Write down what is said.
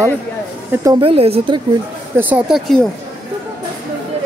Então, beleza, tranquilo. Pessoal, tá aqui, ó.